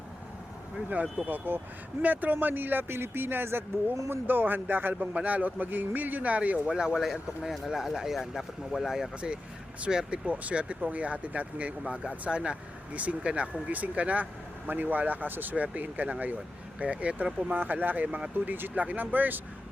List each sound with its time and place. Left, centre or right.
1.3 s speech: right
5.1 s speech: right
6.7 s speech: centre
10.2 s speech: right
14.7 s speech: right
17.5 s speech: right